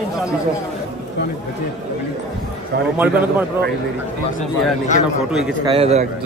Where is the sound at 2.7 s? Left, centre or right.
Right.